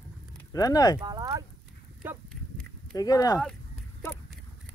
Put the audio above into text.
Rắn này. Cái kia nào.